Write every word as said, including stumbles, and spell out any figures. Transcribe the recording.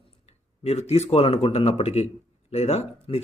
మీరు తీసుకోవాలనుకుంటున్నప్పటికీ లేదా మీకు.